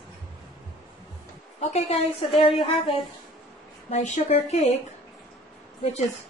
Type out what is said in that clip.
Okay guys, so there you have it. My sugar cake, which is